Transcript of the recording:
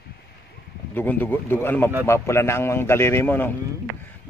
Dugon-dugo, dugo, ano, mapula na ang daliri mo, no?